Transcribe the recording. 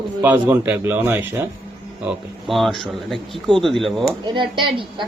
5 ঘন্টা এগুলো অনায়াসে। হ্যাঁ, ওকে, মাশাআল্লাহ। এটা কি কবুতর দিলে বাবা? এটা ট্যাডি।